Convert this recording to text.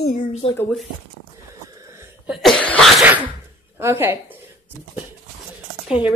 Ears like a whiff. Okay. Okay, here.